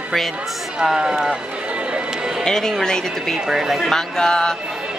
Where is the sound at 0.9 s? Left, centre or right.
Centre.